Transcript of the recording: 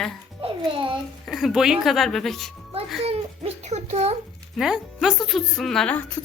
Evet. Boyun kadar bebek. Bakın bir tutun. Ne? Nasıl tutsunlar ha? Tut.